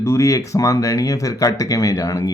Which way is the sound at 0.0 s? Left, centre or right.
Left.